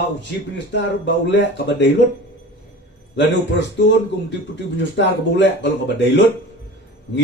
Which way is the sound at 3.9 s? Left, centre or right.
Left.